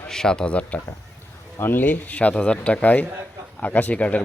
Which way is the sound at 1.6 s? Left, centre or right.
Left.